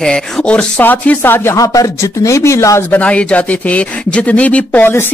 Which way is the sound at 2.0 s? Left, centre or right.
Left.